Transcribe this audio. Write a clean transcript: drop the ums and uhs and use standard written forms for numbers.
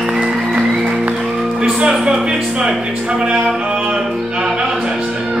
This song's called Big Smoke. It's coming out on Valentine's Day.